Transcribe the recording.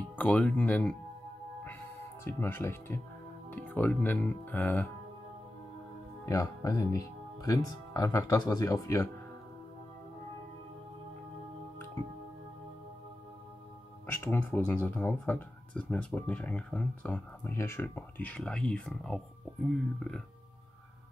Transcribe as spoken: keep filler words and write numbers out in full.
Goldenen, sieht man schlecht hier, die goldenen, äh, ja, weiß ich nicht, Prints. Einfach das, was sie auf ihr Strumpfhosen so drauf hat. Jetzt ist mir das Wort nicht eingefallen. So, dann haben wir hier schön, oh, die Schleifen auch übel.